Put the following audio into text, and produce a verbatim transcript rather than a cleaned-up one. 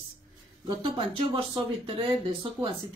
ଗତ ପାଞ୍ଚ ବର୍ଷ ଭିତରେ ଦେଶକୁ ଆସି।